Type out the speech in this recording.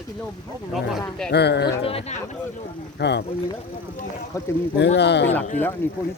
สิล่ม เออ จุดเจอน้ำมันสิล่ม ครับ เขาจะมี นี่ก็ เป็นหลักอยู่แล้วนี่พวกนี้